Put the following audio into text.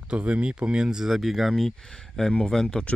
Kontaktowymi pomiędzy zabiegami Movento czy